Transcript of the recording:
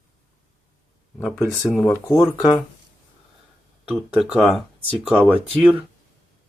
Апельсинова корка. Тут така цікава тір.